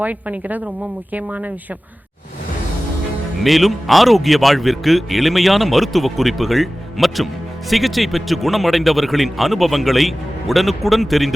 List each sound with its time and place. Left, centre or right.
0.0 s a woman's voice: right
3.4 s speech: centre